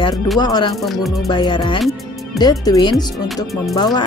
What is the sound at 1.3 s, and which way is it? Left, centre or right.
Speech, centre.